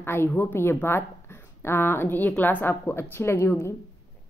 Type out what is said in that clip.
I hope ये class आपको अच्छी लगी होगी।